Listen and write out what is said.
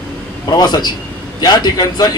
प्रवासाची, त्या ठिकाणचा.